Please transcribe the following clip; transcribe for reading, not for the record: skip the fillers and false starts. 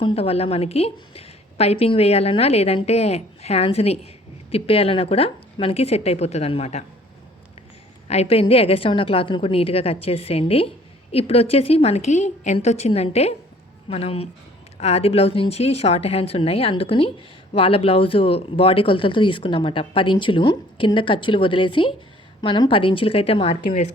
వల్ల మనకి పైపింగ్ వేయాలన్నా లేదంటే హ్యాండ్స్ని తిప్పేయాలన్నా కూడా మనకి సెట్ అయిపోతుంది అనమాట. అయిపోయింది. ఎగస్ట్రా ఉన్న క్లాత్ని కూడా నీట్గా కట్ చేసేయండి. ఇప్పుడు వచ్చేసి మనకి ఎంత వచ్చిందంటే, మనం ఆది బ్లౌజ్ నుంచి షార్ట్ హ్యాండ్స్ ఉన్నాయి, అందుకని వాళ్ళ బ్లౌజు బాడీ కొలతలతో తీసుకున్నామట. 10 ఇంచులు కింద ఖర్చులు వదిలేసి మనం 10 ఇంచులకైతే మార్కింగ్.